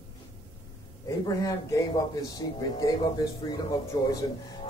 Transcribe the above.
Abraham gave up his secret, gave up his freedom of choice, and